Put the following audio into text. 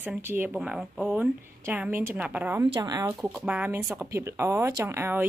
សិនជាពុកម៉ែបងប្អូនចាមានចំណាប់អារម្មណ៍ចង់ឲ្យខួរក្បាលមានសុខភាពល្អចង់ឲ្យ